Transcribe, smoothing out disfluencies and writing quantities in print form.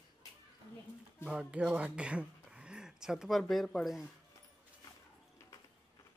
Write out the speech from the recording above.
भाग गया भाग गया। छत पर बेर पड़े हैं।